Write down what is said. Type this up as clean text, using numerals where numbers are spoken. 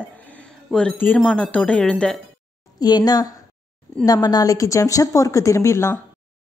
ஒரு தீர்மானத்தோடு எழுந்தேன். ஏன்னா நம்ம நாளைக்கு ஜம்ஷெட்பூருக்கு திரும்பிடலாம்.